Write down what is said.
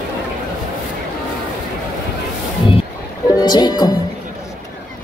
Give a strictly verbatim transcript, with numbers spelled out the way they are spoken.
ジェイコム。